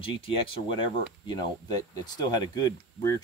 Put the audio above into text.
GTX or whatever, you know, that still had a good rear.